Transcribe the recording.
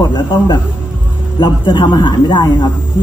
ดแล้วต้องแบบ เราจะทำอาหารไม่ได้ไงครับ